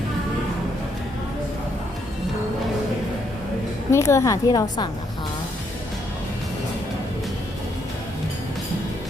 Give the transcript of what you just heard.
นี่คืออาหารที่เราสั่งนะคะ